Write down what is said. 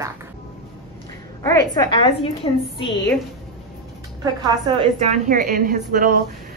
Back. All right, so as you can see, Picasso is down here in his little